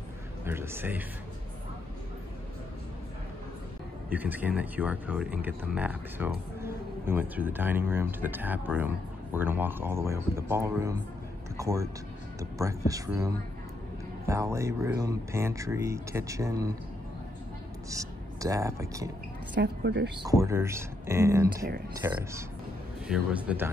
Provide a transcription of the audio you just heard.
There's a safe. You can scan that QR code and get the map. So we went through the dining room to the tap room. We're gonna walk all the way over to the ballroom, the court, the breakfast room, valet room, pantry, kitchen, staff, I can't. Staff quarters. Quarters and terrace. Here was the dining.